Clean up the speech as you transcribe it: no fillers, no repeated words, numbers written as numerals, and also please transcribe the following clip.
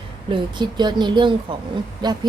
หรือคิดเยอะในเรื่องของญาติพี่